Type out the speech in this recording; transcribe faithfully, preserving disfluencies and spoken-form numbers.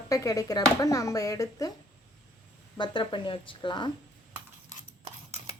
கொட்டை கிடைக்கிறப்ப நம்ம எடுத்து பத்திரம் பண்ணி வச்சுக்கலாம்.